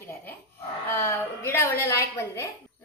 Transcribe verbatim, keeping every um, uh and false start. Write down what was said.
ಹಾಕಿದ್ದಾರೆ. ಆ, ಗಿಡ ಒಳ್ಳೆ ಲಾಯಕ್ ಬಂದಿದೆ.